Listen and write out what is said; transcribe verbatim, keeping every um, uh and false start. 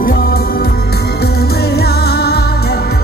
꿈을 향해.